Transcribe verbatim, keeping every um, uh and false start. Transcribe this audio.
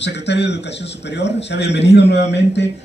Secretario de Educación Superior, sea bienvenido nuevamente.